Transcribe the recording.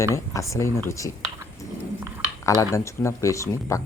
అసలైన రుచి. అలా దంచుకున్న పేస్ట్ని పక్కన.